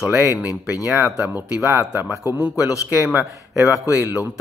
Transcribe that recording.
Solenne, impegnata, motivata, ma comunque lo schema era quello, un